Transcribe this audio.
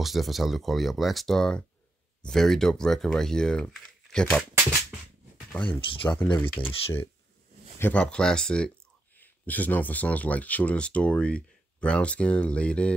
Mos Def and Talib Kweli Black Star. Very dope record right here. Hip hop. I am just dropping everything. Shit. Hip hop classic. This is known for songs like Children's Story, Brown Skin Lady.